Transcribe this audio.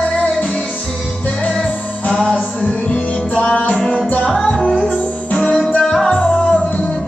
にして明日にた歌う歌を。